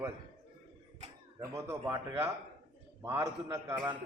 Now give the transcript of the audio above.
శ్రమతో పాటుగా మారుతున్న కాలానికి.